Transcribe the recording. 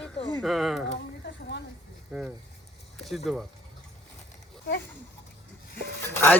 হ্যাঁ, সিদ্ধ ভাত। আজ।